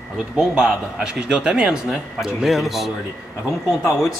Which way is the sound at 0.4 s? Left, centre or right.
Centre.